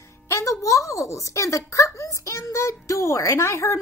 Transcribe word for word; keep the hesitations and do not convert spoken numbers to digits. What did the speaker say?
And the walls and the curtains and the door. And I heard